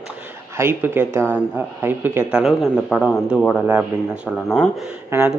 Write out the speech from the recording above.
ஹைப்புக்கு ஏற்ற அளவுக்கு அந்த படம் வந்து ஓடலை அப்படின்னு தான் சொல்லணும். அண்ட் அது.